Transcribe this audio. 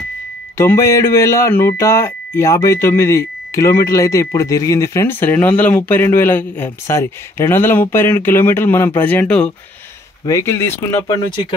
97,159 కిలోమీటర్లు అయితే ఇప్పుడు తిరిగింది ఫ్రెండ్స్. 232,000, సారీ, 232 కిలోమీటర్లు మనం ప్రజెంట్ వెహికల్ తీసుకున్నప్పటి నుంచి ఇక్కడ.